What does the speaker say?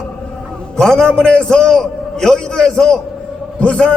광화문에서 여의도에서 부산.